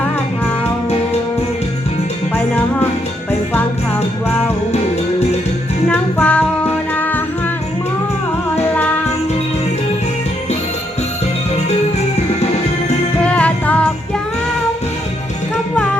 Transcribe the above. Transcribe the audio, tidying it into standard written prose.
เฒ่า ไปเนาะ ไปฟังคำเว้า นั่งเฝ้าหน้าฮ้านหมอลำ เพื่อตอกย้ำคำเว้